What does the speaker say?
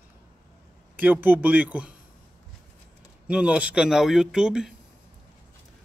Que eu publico no nosso canal YouTube.